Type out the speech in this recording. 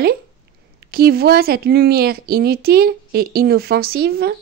Qui voit cette lumière inutile et inoffensive.